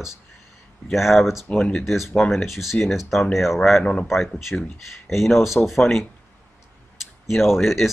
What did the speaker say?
You can have it when this woman that you see in this thumbnail riding on a bike with you. And you know, it's so funny. You know,